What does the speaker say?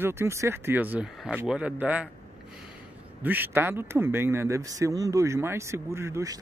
Eu tenho certeza. Agora do estado também, né? Deve ser um dos mais seguros do estado.